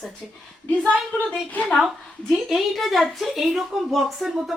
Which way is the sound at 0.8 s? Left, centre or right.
Left.